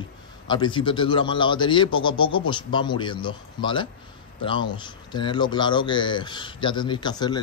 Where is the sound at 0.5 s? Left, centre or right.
Centre.